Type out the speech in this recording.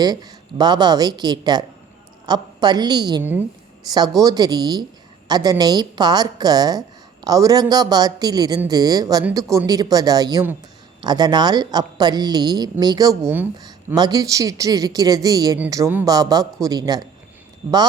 பாபாவை கேட்டார். அப்பள்ளியின் சகோதரி அதனை பார்க்க அவுரங்காபாத்திலிருந்து வந்து கொண்டிருப்பதாயும் அதனால் அப்பள்ளி மிகவும் மகிழ்ச்சியுற்றிருக்கிறது என்றும் பாபா கூறினார்.